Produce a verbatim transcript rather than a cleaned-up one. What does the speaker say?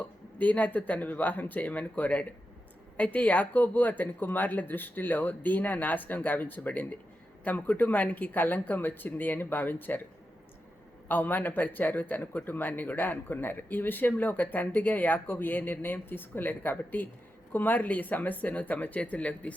దీనాతో తన వివాహం చేయమని కోరాడు. అయితే యాకోబు అతని కుమారుల దృష్టిలో దీనా నాశనం గావించబడింది. తమ కుటుంబానికి కలంకం వచ్చింది అని భావించారు. అవమానపరిచారు తన కుటుంబాన్ని కూడా అనుకున్నారు. ఈ విషయంలో ఒక తండ్రిగా యాకోబు ఏ నిర్ణయం తీసుకోలేదు కాబట్టి కుమారులు ఈ సమస్యను తమ చేతుల్లోకి తీసుకు.